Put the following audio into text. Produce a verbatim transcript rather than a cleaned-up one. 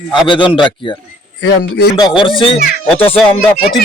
আবেদন রাখি আর। এই আন্দো- এই আমরা করছি, অথচ আমরা প্রতি।